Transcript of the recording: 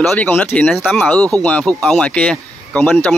Đối với con nít thì nó sẽ tắm ở khúc ở ngoài kia, còn bên trong.